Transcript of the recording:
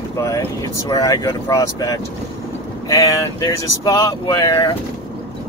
But it's where I go to prospect. And there's a spot where